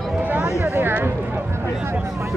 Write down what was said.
Here they are.